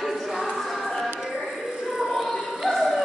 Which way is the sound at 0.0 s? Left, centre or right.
Centre.